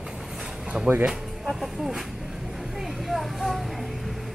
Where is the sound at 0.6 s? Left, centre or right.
Centre.